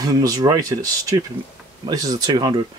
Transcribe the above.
It was rated at stupid. This is a 200.